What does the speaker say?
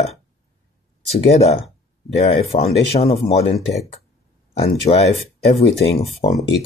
Together, they are a foundation of modern tech and drive everything from e.